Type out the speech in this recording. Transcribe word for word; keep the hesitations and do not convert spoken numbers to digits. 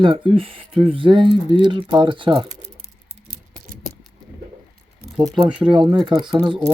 Üst düzey bir parça. Toplam şurayı almaya kalksanız.